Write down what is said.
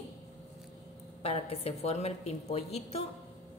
Para que se forme el pimpollito.